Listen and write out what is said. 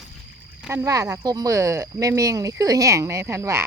ท่านว่าถ้าคมเบอร์แม่เมงนี่คือแห้งในท่านว่า